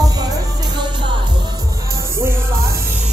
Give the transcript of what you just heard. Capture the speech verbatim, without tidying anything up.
Over single time. Will.